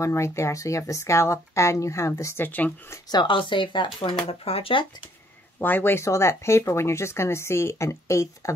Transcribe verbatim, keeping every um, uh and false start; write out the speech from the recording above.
One right there. So you have the scallop and you have the stitching. So I'll save that for another project. Why waste all that paper when you're just gonna see an eighth of